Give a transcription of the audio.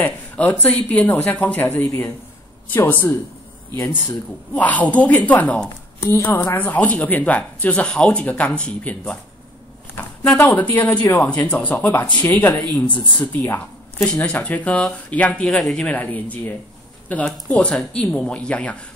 而这一边呢，我现在框起来这一边就是延迟骨。哇，好多片段哦，1、2、3、4，好几个片段，就是好几个冈崎片段。好，那当我的 DNA 聚合往前走的时候，会把前一个的影子吃掉，就形成小缺刻，一样 DNA 连接片来连接，那个过程一模模一样样。